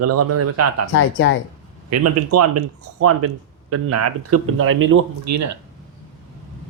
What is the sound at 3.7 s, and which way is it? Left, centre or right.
Speech, right.